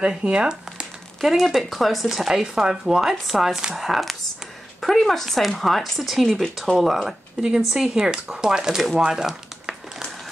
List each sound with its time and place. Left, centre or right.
0.0 s speech: centre
1.2 s speech: centre
9.0 s crumpling: centre